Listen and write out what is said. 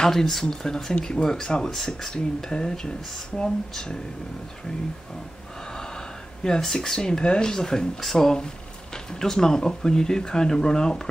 Adding something, I think it works out at 16 pages. 1, 2, 3, 4. Yeah, 16 pages, I think. So it does mount up when you do kind of run out.